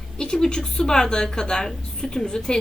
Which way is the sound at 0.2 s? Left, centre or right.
Left.